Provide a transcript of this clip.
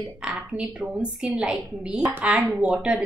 Acne prone skin like me and water.